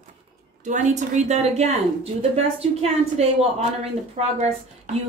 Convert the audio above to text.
Do I need to read that again? Do the best you can today while honoring the progress you